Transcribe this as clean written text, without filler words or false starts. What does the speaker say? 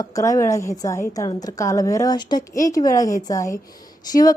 11 वेळा घ्यायचा आहे. त्यानंतर कालभैरवाष्टक 1 वेळा घ्यायचा आहे. शिव.